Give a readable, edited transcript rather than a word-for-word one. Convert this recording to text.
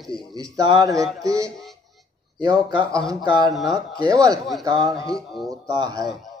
विस्तार व्यक्तियों का अहंकार न केवल विकार ही होता है।